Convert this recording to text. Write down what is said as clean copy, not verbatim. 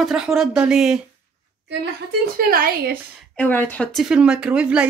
مطرحه رده ليه؟ كنا حاطين فيه العيش. اوعي تحطيه في الميكروويف لا.